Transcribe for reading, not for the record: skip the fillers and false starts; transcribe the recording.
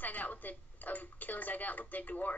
I got with the kills I got with the dwarf.